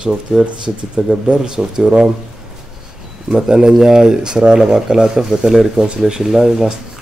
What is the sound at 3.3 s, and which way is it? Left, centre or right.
Speech, centre.